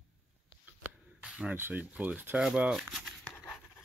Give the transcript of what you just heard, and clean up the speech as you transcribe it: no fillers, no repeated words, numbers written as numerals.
Alright, so you pull this tab out.